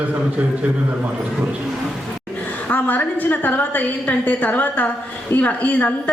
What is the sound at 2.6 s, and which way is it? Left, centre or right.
A woman's voice, left.